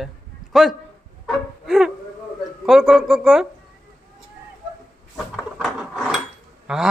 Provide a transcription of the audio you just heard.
ખોલ ખોલ ખોલ ખોલ ખોલ.